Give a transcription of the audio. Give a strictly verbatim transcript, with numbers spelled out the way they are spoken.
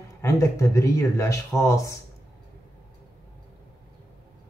عندك تبرير لأشخاص.